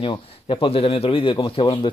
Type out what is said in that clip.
Ya os pondré también otro vídeo de cómo estoy abonando.